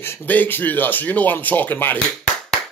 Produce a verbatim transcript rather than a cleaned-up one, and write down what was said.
They treated us. You know what I'm talking about here.